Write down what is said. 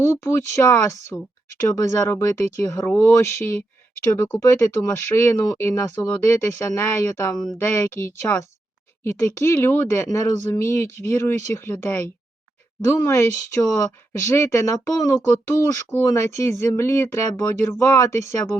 Купу часу, щоби заробити ті гроші, щоби купити ту машину і насолодитися нею там деякий час. І такі люди не розуміють віруючих людей. Думають, що жити на повну котушку на цій землі треба одірватися, бо